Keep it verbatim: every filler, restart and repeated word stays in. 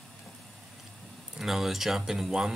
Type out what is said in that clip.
Now let's jump in one